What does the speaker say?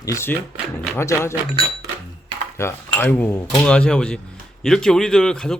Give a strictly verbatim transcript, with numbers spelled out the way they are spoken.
있어요? 응, 하자 하자. 야, 아이고 건강하세요 아버지. 이렇게 우리들 가족.